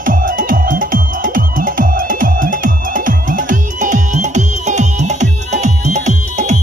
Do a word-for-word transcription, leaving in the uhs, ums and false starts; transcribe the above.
(no speech)